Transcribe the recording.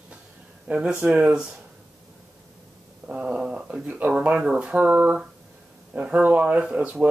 And this is a reminder of her and her life, as well.